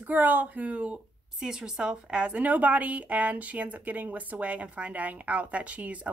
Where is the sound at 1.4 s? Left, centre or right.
Centre.